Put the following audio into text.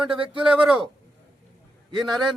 వ్యక్తులు ఎవరు? ఈ నరేంద్ర.